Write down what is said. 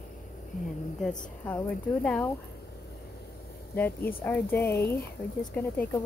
And that's how we do now. That is our day. We're just gonna take a